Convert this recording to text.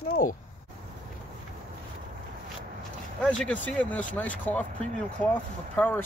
Snow. As you can see in this nice cloth, premium cloth with the power